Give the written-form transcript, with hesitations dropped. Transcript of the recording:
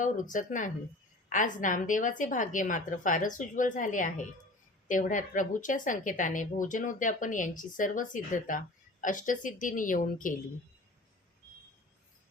रुचत नाही. आज नामदेवाचे भाग्य मात्र फारच उज्ज्वल झाले आहे. तेवढ्यात प्रभूच्या संकेताने भोजनोद्यापन यांची सर्व सिद्धता अष्टसिद्धींनी येऊन केली.